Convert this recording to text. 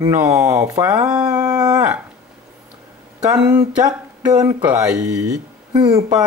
หน่อฟ้า กันจักเดินไก๋ หื้อไป